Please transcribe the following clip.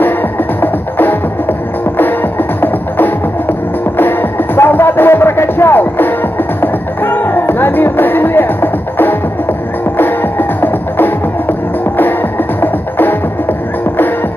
Солдат его прокачал на мир на земле.